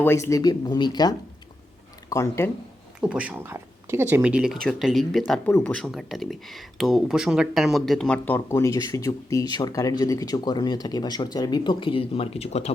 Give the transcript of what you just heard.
Wise লিখবে, ভূমিকা, content, উপসংহার, ঠিক আছে? মিডিলে কিছু একটা লিখবে, তারপর উপসংহারটা দেবে। তো উপসংহারটার মধ্যে তোমার তর্ক, নিজস্ব যুক্তি, সরকারের যদি কিছু করণীয় থাকে বা সরকারের বিপক্ষে যদি তোমার কিছু কথা।